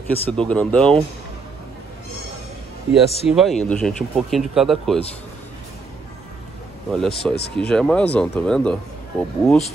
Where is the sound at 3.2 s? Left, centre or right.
Centre.